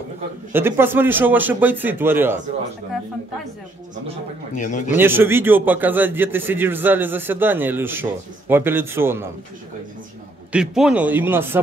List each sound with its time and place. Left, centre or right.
0.5 s a man's voice: centre
4.6 s speech: left
4.9 s a man's voice: centre
10.5 s a man's voice: centre